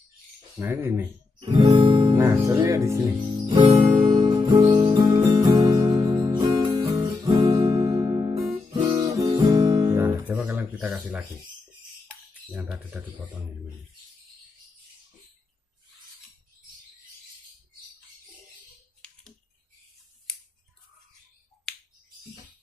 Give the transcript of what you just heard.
Nah ini. Nah, sebenarnya di sini. Ya, coba kalian kita kasih lagi yang tadi potong ini.